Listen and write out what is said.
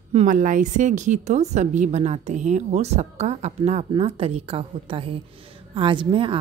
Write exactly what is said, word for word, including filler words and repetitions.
मलाई से घी तो सभी बनाते हैं और सबका अपना अपना तरीका होता है। आज मैं।